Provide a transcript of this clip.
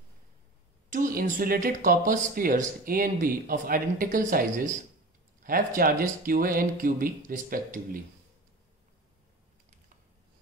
Two insulated copper spheres A and B of identical sizes have charges QA and QB respectively.